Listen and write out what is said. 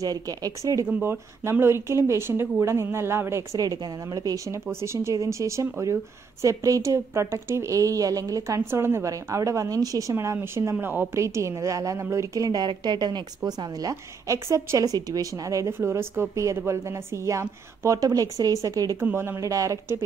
വിചാരിക്കുക. എക്സ്റേ എടുക്കുമ്പോൾ നമ്മൾ ഒരിക്കലും പേഷ്യൻ്റെ കൂടെ നിന്നല്ല അവിടെ എക്സ്റേ എടുക്കുന്നത്. നമ്മൾ പേഷ്യൻറ്റിനെ പൊസിഷൻ ചെയ്തതിന് ശേഷം ഒരു separate protective area അല്ലെങ്കിൽ കൺസോൾ എന്ന് പറയും, അവിടെ വന്നതിന് ശേഷമാണ് ആ മെഷീൻ നമ്മൾ ഓപ്പറേറ്റ് ചെയ്യുന്നത്. അല്ലാതെ നമ്മൾ ഒരിക്കലും ഡയറക്റ്റായിട്ട് അതിനെ എക്സ്പോസ് ആവുന്നില്ല, എക്സെപ്റ്റ് ചില സിറ്റുവേഷൻ, അതായത് ഫ്ലൂറോസ്കോപ്പി, അതുപോലെ തന്നെ സിയാം, പോർട്ടബിൾ എക്സ്റേസ് ഒക്കെ എടുക്കുമ്പോൾ നമ്മൾ ഡയറക്റ്റ്.